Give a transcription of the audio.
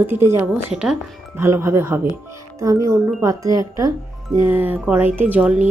পদ্ধতিতে যাব সেটা ভালোভাবে হবে। তো আমি অন্য পাত্রে একটা কড়াইতে জল নিয়ে।